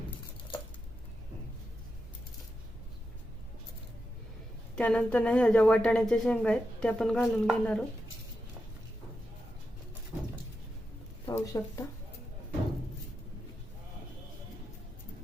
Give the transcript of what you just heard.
त्यानंतर ना ह्या ज्या वाटाण्याच्या शेंगा आहेत त्या पण घालून घेणार आहोत. पाहू शकता.